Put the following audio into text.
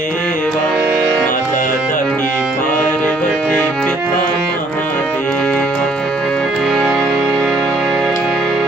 माता जाकी पार्वती पिता महादेवा।